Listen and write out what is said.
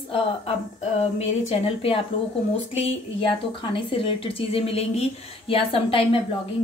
अब मेरे चैनल पे आप लोगों को मोस्टली या तो खाने से रिलेटेड चीज़ें मिलेंगी या समटाइम मैं ब्लॉगिंग।